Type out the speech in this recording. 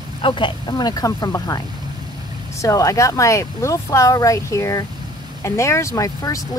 Okay, I'm gonna come from behind. So I got my little flower right here, and there's my first